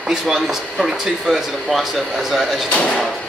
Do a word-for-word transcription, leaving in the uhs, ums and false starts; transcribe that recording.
This one is probably two thirds of the price of as, uh, as your Tizard.